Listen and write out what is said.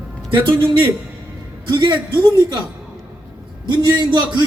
대통령님, 그게 누굽니까? 문재인과 그